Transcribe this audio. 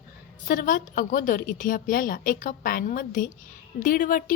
सर्वात अगोदर इथे आपल्याला एका पॅनमध्ये 1.5 वाटी.